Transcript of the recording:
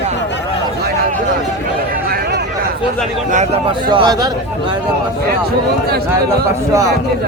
9500, 9500, 9500।